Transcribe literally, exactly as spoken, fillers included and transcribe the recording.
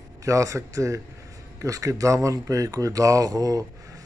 चाह सकते कि उसके दामन पे कोई दाग हो।